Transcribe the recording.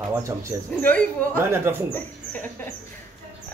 Wacha mchezo. Ndio hivyo. Nani atafunga?